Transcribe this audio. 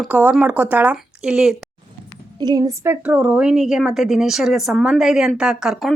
Cover ಮಾಡ್ಕೋತಾಳ. ಇಲ್ಲಿ inspector ರೋಹಿಣಿಗೆ ಮತ್ತು ದಿನೇಶರ್ಗೆ ಸಂಬಂಧ ಇದೆ ಅಂತ ಕರ್ಕೊಂಡು.